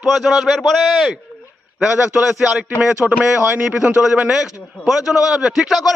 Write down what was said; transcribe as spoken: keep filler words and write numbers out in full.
পরের জন আসবে এরপরে। দেখা যাক, চলে এসেছি আরেকটি মেয়ে, ছোট মেয়ে হয়নি, পিছন চলে যাবে। নেক্সট, পরের জন আসবে, ঠিকঠাক করে।